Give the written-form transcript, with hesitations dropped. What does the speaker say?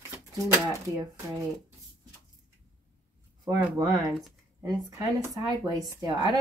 Do not be afraid. Four of Wands. And it's kind of sideways still. I don't